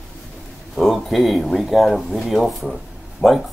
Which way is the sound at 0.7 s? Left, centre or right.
Centre.